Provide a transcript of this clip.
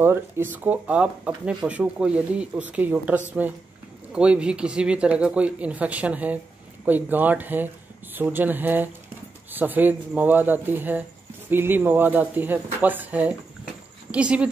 और इसको आप अपने पशु को यदि उसके यूट्रस में कोई भी किसी भी तरह का कोई इन्फेक्शन है, कोई गांठ है, सूजन है, सफ़ेद मवाद आती है, पीली मवाद आती है, पस है, किसी भी।